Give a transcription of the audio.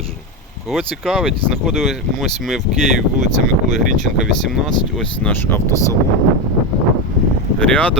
Кого цікавить, знаходимось ми в Києві, вулиця Миколи Грінченка, 18. Ось наш автосалон. Рядом.